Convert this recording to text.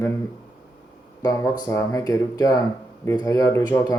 เงินตามวรรคสามให้แก่ลูกจ้างหรือทายาทโดยชอบธรรม